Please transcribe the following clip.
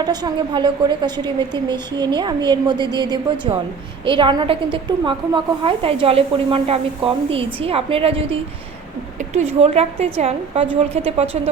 সঙ্গে ভালো করে কাসুরি মেথি মিশিয়ে নিয়ে আমি এর মধ্যে দিয়ে দেব জল। এই রান্নাটা কিন্তু একটু মাখো মাখো হয়, তাই জলের পরিমাণটা আমি কম দিয়েছি। আপনারা যদি একটু ঝোল রাখতে চান বা ঝোল খেতে পছন্দ